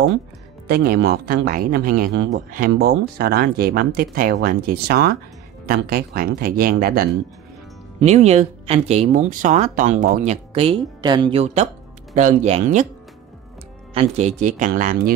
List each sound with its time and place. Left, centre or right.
0.7 s speech: right
8.0 s speech: right
13.9 s speech: right